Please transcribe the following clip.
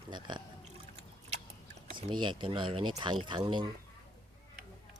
แล้วก็ สิมาแยกตัวน้อยไว้ในถังอีกถังหนึ่ง